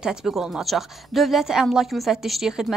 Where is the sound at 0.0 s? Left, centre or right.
Centre.